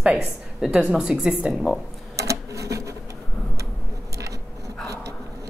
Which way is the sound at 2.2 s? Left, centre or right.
Right.